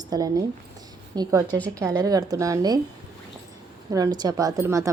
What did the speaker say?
ఇంకా వచ్చేసి క్యాలరీ కడుతున్నా అండి. 2 చపాతీలు మా.